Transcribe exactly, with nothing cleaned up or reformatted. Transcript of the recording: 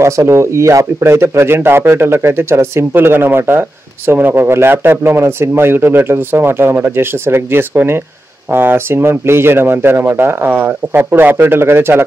అసలు ఈ ఇప్పుడైతే ప్రజెంట్ ఆపరేటర్లకు అయితే చాలా సింపుల్గా అనమాట. సో మనకు ఒక ల్యాప్టాప్లో మనం సినిమా యూట్యూబ్లో ఎట్లా చూస్తాం అట్లా అనమాట. జస్ట్ సెలెక్ట్ చేసుకొని ఆ సినిమాని ప్లే చేయడం అంతే అనమాట. ఒకప్పుడు ఆపరేటర్లకు అయితే చాలా.